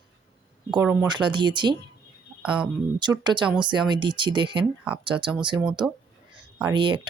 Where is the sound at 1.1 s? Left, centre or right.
Centre.